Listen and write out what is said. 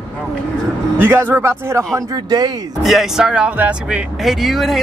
I don't care. You guys were about to hit 100 days. Yeah, he started off with asking me, hey, do you and Haley